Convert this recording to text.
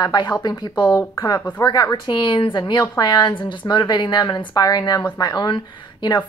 by helping people come up with workout routines and meal plans and just motivating them and inspiring them with my own,